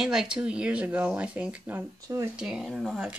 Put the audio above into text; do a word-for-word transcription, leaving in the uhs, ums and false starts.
Like two years ago, I think. No, two or three. I don't know how to.